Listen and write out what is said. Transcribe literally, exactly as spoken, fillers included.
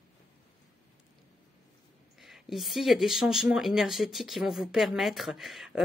Ici, il y a des changements énergétiques qui vont vous permettre